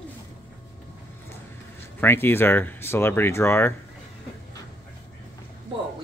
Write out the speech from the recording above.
Frankie's our celebrity drawer. Whoa.